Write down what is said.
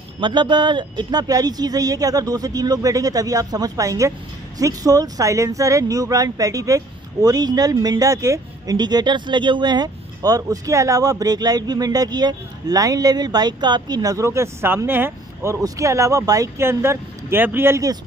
मतलब इतना प्यारी चीज़ है ये कि अगर 2 से 3 लोग बैठेंगे तभी आप समझ पाएंगे। 6 होल साइलेंसर है, न्यू ब्रांड पैटीपेक, ओरिजिनल मिंडा के इंडिकेटर्स लगे हुए हैं और उसके अलावा ब्रेक लाइट भी मिंडा की है। Line level bike का आपकी नज़रों के सामने है और उसके अलावा बाइक के अंदर गैब्रियल के